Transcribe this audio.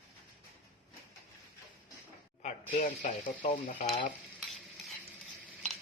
ผัดเครื่องใส่ข้าวต้มนะครับ